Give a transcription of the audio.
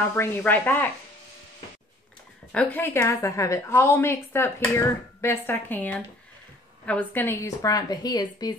I'll bring you right back. Okay guys, I have it all mixed up here best I can. I was going to use Bryant, but he is busy.